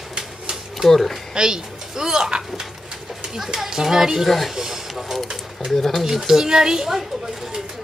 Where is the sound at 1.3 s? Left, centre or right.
Right.